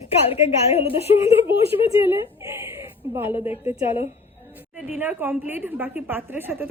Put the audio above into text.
কালকে গায়ে হলুদের সময় তো বসবে ছেলে, ভালো দেখতে। চলো, ডিনার কমপ্লিট, বাকি পাত্রের সাথে।